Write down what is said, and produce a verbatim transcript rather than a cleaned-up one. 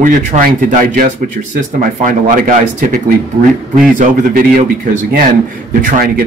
You're trying to digest with your system. I find a lot of guys typically breeze over the video because, again, they're trying to get